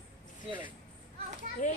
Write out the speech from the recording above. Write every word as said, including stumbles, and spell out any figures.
See you later.